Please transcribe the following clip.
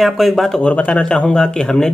आपको एक बात और बताना चाहूँगा कि हमने।